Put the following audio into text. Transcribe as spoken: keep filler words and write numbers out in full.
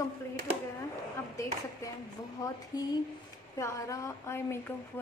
Complete हो गया है। आप देख सकते हैं बहुत ही प्यारा आई मेकअप हुआ।